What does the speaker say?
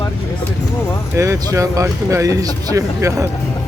Var gibi hissettim ama. Evet, şu an baktım ya, hiçbir şey yok ya.